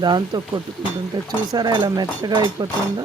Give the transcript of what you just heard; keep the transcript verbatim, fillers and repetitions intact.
దాంతో కొట్టుకుంటుంటే చూసారా ఎలా మెత్తగా అయిపోతుందో.